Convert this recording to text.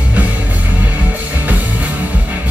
(no speech)